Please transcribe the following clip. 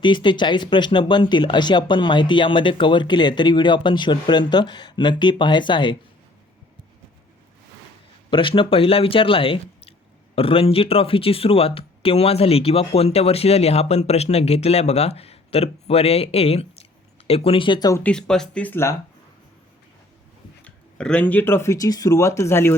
30 ते 40 प्रश्न बनतील अशी आपण माहिती यामध्ये कव्हर केली आहे. तरी व्हिडिओ आपण शेवटपर्यंत नक्की पाहायचा आहे. प्रश्न पहिला विचारला आहे, रणजी ट्रॉफीची सुरुवात केव्हा झाली किंवा कोणत्या वर्षी झाली, हा पण प्रश्न घेतलेला आहे बघा. तर पर्याय ए, 1934-35ला रणजी ट्रॉफीची सुरुवात झाली होती.